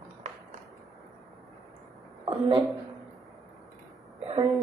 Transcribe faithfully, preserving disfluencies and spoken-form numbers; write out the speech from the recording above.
ഒന്ന്, രണ്ട്.